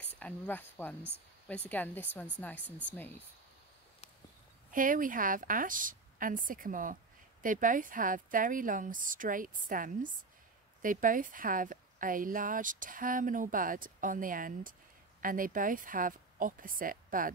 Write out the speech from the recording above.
And rough ones, whereas again this one's nice and smooth. Here we have ash and sycamore. They both have very long straight stems. They both have a large terminal bud on the end, and they both have opposite buds.